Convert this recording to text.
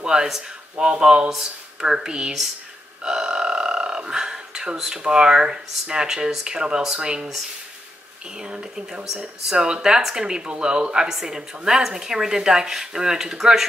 Was wall balls, burpees, toes to bar, snatches, kettlebell swings, and I think that was it. So that's gonna be below. Obviously I didn't film that as my camera did die. Then we went to the grocery